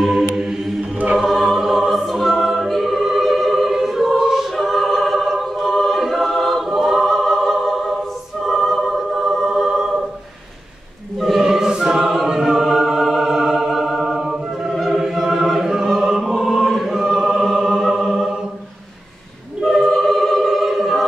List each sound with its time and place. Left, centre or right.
0.0 s chant: centre
1.1 s choir: centre
8.5 s music: centre
11.1 s choir: centre
14.7 s opera: centre
16.0 s choir: centre
19.6 s choir: centre